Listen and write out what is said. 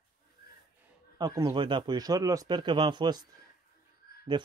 Acum voi da puișorilor, sper că v-am fost de